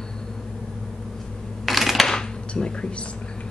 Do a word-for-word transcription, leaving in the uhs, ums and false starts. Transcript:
To my crease.